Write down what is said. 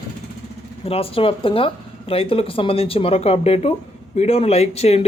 రాష్ట్ర వ్యాప్తంగా రైతులకు సంబంధించి మరొక అప్డేటు. వీడియోను లైక్ చేయండి.